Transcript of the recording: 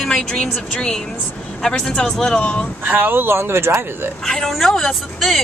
My dreams of dreams ever since I was little. How long of a drive is it? I don't know, that's the thing.